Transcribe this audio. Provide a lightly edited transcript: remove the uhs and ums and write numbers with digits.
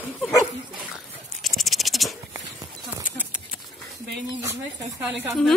Դե ինձ մեկ սենց քանի։